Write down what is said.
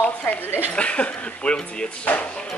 包菜之类的。不用直接吃。